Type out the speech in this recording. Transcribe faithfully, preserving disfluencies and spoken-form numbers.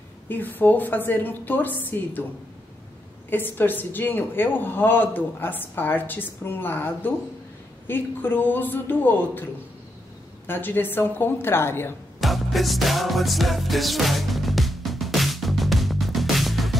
E vou fazer um torcido. Esse torcidinho, eu rodo as partes para um lado e cruzo do outro, na direção contrária. Up is down, what's left is right.